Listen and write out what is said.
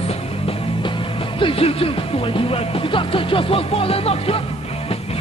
Things you do, the way you act, the doctor just was more than luck.